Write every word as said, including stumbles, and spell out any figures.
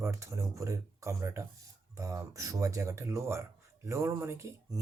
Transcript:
Birth মানে উপরের কামরাটা বা শোয়ার জায়গাটা। লোয়ার, লোয়ার মানে কি?